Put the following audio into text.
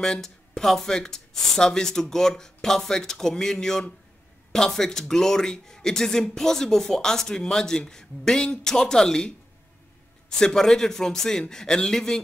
Perfect service to God, perfect communion, perfect glory. It is impossible for us to imagine being totally separated from sin and living.